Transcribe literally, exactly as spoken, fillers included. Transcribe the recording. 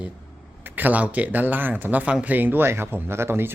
คาราโอเกะด้านล่างสำหรับฟังเพลงด้วยครับผมแล้วก็ตรงนี้